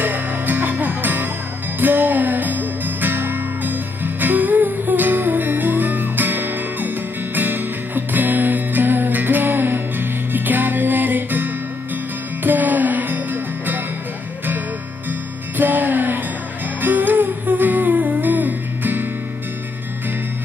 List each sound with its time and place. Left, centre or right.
0.0 s music: right
15.0 s music: right
16.8 s humming: right